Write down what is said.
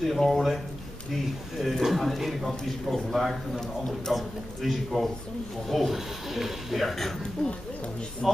Sterolen die aan de ene kant risicoverlagend en aan de andere kant risicoverhogend werken.